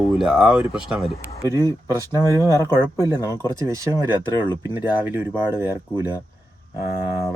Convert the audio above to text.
പോവില്ല. ആ ഒരു പ്രശ്നം വരും. ഒരു പ്രശ്നം വരുമ്പോൾ വേറെ കുഴപ്പമില്ല, നമുക്ക് കുറച്ച് വിഷമം വരും, അത്രേ ഉള്ളൂ. പിന്നെ രാവിലെ ഒരുപാട് വേർക്കൂല.